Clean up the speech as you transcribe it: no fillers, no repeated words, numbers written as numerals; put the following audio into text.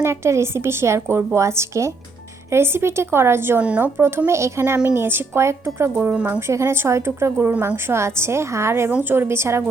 একটা recipe share করব আজকে। রেসিপিটি করার জন্য প্রথমে এখানে আমি নিয়েছি কয়েক টুকরা গরুর মাংস। এখানে 6 টুকরা গরুর মাংস আছে, হাড় এবং চর্বি ছাড়া।